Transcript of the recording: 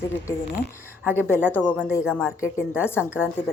ಇಟ್ಟಿದ್ದೀನಿ. ಹಾಗೆ ಬೆಲ್ಲ ತೊಗೊಬಂದೆ ಈಗ ಮಾರ್ಕೆಟಿಂದ, ಸಂಕ್ರಾಂತಿ ಬೆಲ್ಲ.